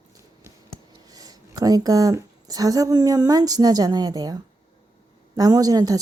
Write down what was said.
그러니까 4사분면만 지나지 않아야 돼요. 나머지는 다.